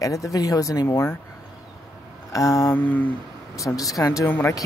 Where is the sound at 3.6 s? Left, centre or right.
Left.